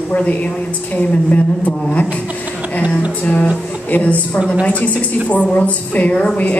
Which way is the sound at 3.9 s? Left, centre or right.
Left.